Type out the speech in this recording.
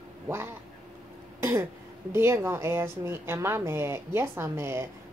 Why? Then gonna ask me, am I mad? Yes, I'm mad.